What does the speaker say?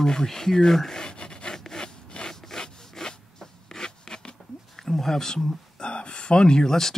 Over here. And we'll have some fun here. Let's